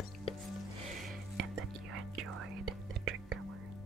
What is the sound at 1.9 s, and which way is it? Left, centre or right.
Whispering, right.